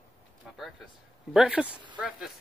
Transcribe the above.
My breakfast. Breakfast? Breakfast.